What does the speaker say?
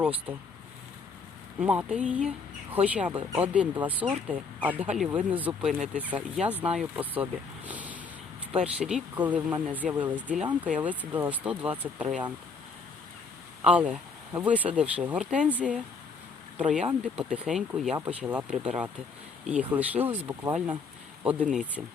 Просто мати її, хоча б один-два сорти, а далі ви не зупинитеся. Я знаю по собі. В перший рік, коли в мене з'явилась ділянка, я висадила 120 троянд. Але, висадивши гортензії, троянди потихеньку я почала прибирати. Їх лишилось буквально одиниці.